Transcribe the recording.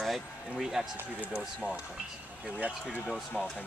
Right? And we executed those small things. Okay, we executed those small things.